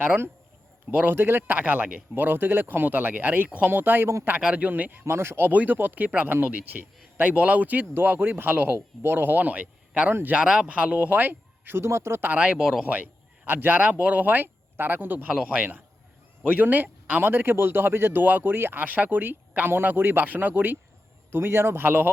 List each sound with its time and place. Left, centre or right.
0.9 s speech: right
4.4 s speech: right
4.7 s speech: right
5.0 s speech: right
5.5 s speech: right
11.9 s speech: right
12.4 s speech: centre
12.8 s a man's voice: right
15.3 s speech: centre
15.5 s speech: right